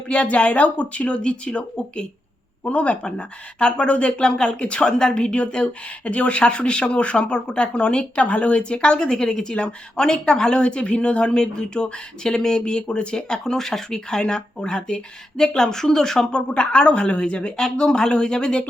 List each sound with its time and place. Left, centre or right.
0.1 s speech: left; by 16.2 s centre
16.3 s speech: left
17.6 s speech: centre